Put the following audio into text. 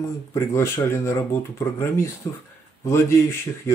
Приглашали на работу программистов, владеющих.